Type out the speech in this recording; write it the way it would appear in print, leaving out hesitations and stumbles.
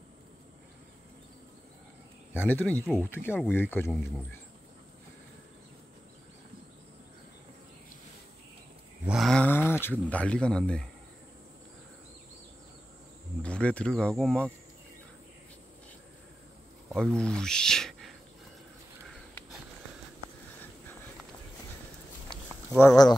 야네들은 이걸 어떻게 알고 여기까지 오는지 모르겠어. 와, 지금 난리가 났네. 물에 들어가고 막, 아유, 씨. 와, 와, 와.